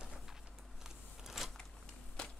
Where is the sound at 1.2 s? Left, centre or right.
Centre.